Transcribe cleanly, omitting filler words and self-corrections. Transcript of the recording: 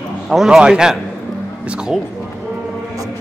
I want No, I can't. It's cold.